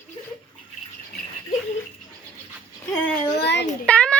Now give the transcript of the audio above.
তার।